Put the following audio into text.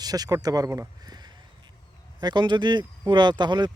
শেষ করতে পারবো না। এখন যদি পুরা তাহলে।